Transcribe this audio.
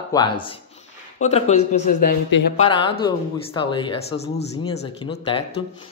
Quase. Outra coisa que vocês devem ter reparado, eu instalei essas luzinhas aqui no teto.